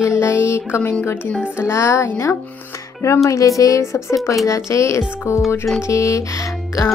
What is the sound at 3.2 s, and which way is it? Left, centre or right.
Speech, left.